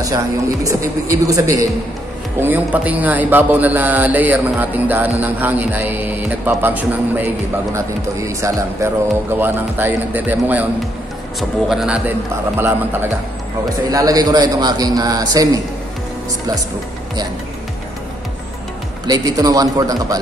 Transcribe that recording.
Siya. Yung ibig ko sabihin, kung yung pating ibabaw na layer ng ating daanan ng hangin ay nagpa-function ng maigi bago natin ito isalang. Pero gawa ng tayo nagde-demo ngayon, subukan na natin para malaman talaga. Okay, so ilalagay ko na itong aking semi splash proof. Ayan. Plate ito na 1/4 ang kapal.